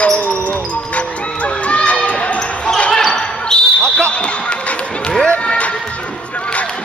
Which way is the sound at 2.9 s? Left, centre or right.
Centre.